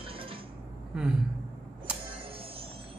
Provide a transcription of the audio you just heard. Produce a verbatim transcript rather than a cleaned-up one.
อืม